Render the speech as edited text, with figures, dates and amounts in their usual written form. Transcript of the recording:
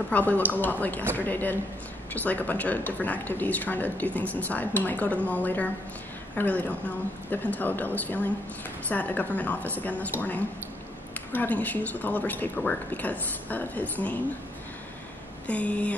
It'll probably look a lot like yesterday did. Just like a bunch of different activities, trying to do things inside. We might go to the mall later. I really don't know. Depends how Abdella's feeling. He's at a government office again this morning. We're having issues with Oliver's paperwork because of his name. They